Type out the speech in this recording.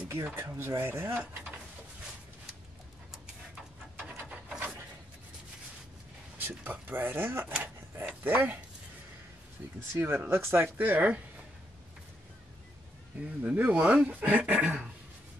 The gear comes right out. Should pop right out, right there. So you can see what it looks like there. And the new one.